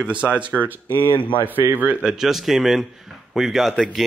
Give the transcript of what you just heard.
The side skirts, and my favorite that just came in, we've got the